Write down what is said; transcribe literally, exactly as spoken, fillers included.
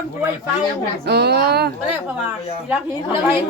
กล้วยเป้า โอ้ แรกเพราะว่า ลักหิน ลักหิน.